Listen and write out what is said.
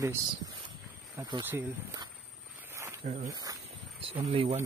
This not for sale. It's only one.